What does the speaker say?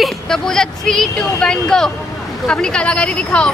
तो पूजा 3 2 1 गो, अपनी कलाकारी दिखाओ।